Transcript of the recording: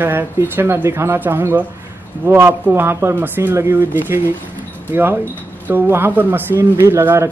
है। पीछे मैं दिखाना चाहूँगा, वो आपको वहाँ पर मशीन लगी हुई दिखेगी, यह तो वहाँ पर मशीन भी लगा रखी।